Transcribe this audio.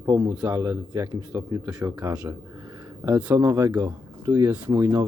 Pomóc, ale w jakim stopniu to się okaże. Co nowego? Tu jest mój nowy.